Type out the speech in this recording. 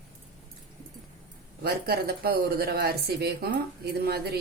வறுக்கிறதப்ப ஒரு தடவை அரிசி வேகும். இது மாதிரி.